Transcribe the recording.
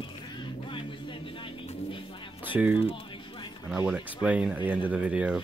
2, and I will explain at the end of the video